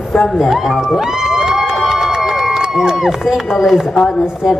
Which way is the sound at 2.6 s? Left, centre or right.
Centre.